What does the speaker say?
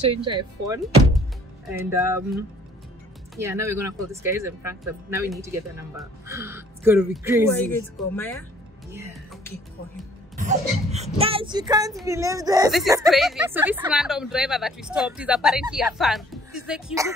Stranger a phone, and yeah, now we're gonna call these guys and prank them. Now we need to get their number. It's gonna be crazy. Who are you going to call, Maya? Yeah. Okay, call him. Guys, you can't believe this. This is crazy. So this random driver that we stopped is apparently a fan. He's like, you look